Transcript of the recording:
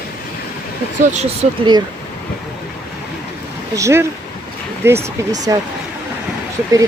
500-600 лир. Жир 250. Что.